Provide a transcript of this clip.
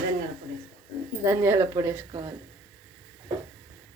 ధనియాల పొడి వేసుకోవాలి.